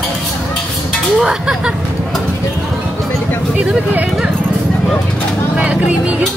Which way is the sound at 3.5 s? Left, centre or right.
Centre.